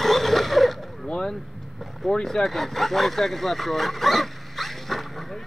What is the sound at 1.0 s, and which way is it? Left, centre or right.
Vehicle, centre.